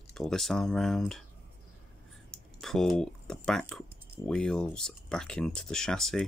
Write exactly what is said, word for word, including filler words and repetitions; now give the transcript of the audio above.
Pull this arm round, pull the back wheels back into the chassis.